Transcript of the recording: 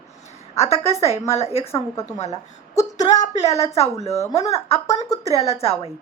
आता कसं आहे, मला एक सांगू का तुम्हाला, कुत्रं आपल्याला चावलं म्हणून आपण कुत्र्याला चावायचं.